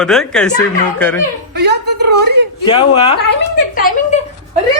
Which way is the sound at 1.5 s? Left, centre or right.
Right.